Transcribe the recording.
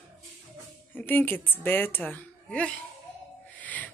I think it's better. Yeah.